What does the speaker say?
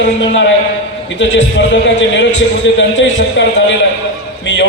मिळणार आहे. इथं जे स्पर्धकाचे निरीक्षक होते, त्यांचाही सत्कार झालेला आहे. मी.